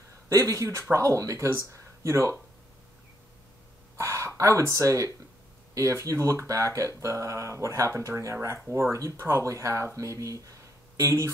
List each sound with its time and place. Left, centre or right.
0.3 s speech: right
3.9 s a sound: right
4.4 s speech: right